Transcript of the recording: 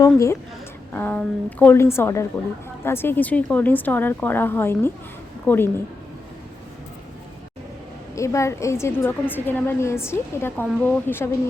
সঙ্গে cold drinks order করি। তো আজকে কিছুই কোল্ড ড্রিঙ্কসটা অর্ডার করা হয়নি, করিনি। এবার এই যে দুরকম চিকেন আমরা নিয়েছি, এটা কম্বো হিসাবে।